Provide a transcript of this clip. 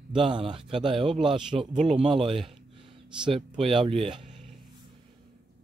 Dana kada je oblačno, vrlo malo se pojavljuje.